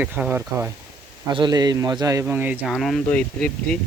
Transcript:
খাবার খাওয়ায়। আসলে এই মজা এবং এই যে আনন্দ, এই তৃপ্তি।